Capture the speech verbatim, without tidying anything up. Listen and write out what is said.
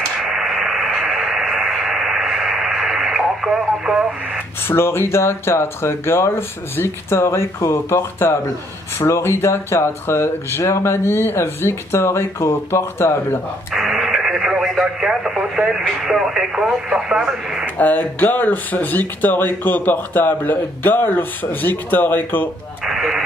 Encore, encore. Florida quatre, Golf Victor Echo, portable. Florida quatre, Germany Victor Echo, portable. C'est Florida quatre, Hôtel Victor Echo, portable. Euh, Golf Victor Echo, portable. Golf Victor Echo.